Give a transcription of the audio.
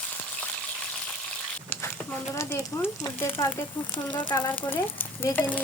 বন্ধুরা দেখুন, উল্টে পাল্টে খুব সুন্দর কালার করে ভেজে নিয়ে।